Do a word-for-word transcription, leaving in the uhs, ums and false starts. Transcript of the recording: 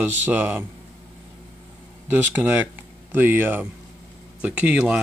Is uh, disconnect the uh, the key line.